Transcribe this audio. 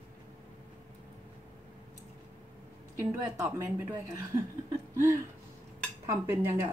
กินด้วยตอบเมนไปด้วยค่ะ ทำเป็นยังไง